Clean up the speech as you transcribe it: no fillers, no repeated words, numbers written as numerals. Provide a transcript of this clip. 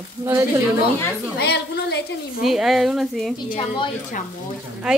No le echo limón. Hay algunos le echan limón. Sí, hay algunos sí. Y chamoy. Y chamoy.